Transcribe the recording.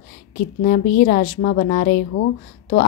कितना भी राजमा बना रहे हो तो।